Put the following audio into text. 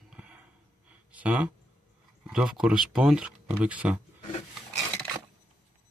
Ça doit correspondre avec ça.